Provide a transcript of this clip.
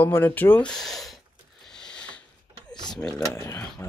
Moment of truth. Bismillahirrahmanirrahim.